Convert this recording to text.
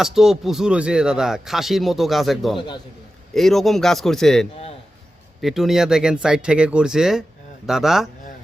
গাছ তো প্রচুর হয়েছে দাদা, খাসির মতো গাছ একদম। এইরকম গাছ করছেন। পেটুনিয়া দেখেন সাইড থেকে করছে দাদা।